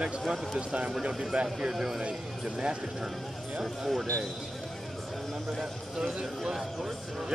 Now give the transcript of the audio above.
Next month at this time, we're going to be back here doing a gymnastic tournament for 4 days. Remember that? So is it FloSports?